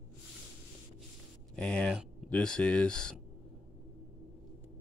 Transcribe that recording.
And this is